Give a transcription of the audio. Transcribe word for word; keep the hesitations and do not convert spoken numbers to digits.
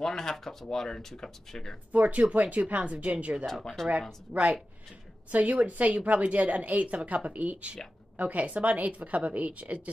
One and a half cups of water and two cups of sugar. For two point two pounds of ginger, though, two point two correct? pounds of Right. ginger. So you would say you probably did an eighth of a cup of each? Yeah. Okay, so about an eighth of a cup of each. It just